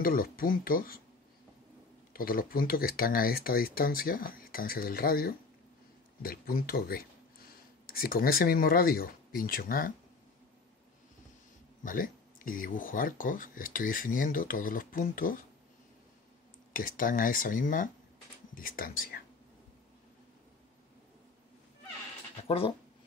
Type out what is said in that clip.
Los puntos, todos los puntos que están a esta distancia, a distancia del radio, del punto B. Si con ese mismo radio pincho en A, ¿vale? Y dibujo arcos, estoy definiendo todos los puntos que están a esa misma distancia. ¿De acuerdo?